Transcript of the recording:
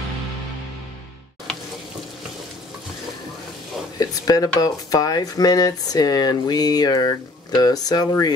It's been about 5 minutes and the celery